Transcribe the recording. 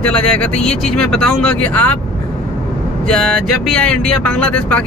चला जाएगा। तो ये चीज़ मैं बताऊंगा कि आप जब भी आए इंडिया, बांग्लादेश, पाकिस्तान।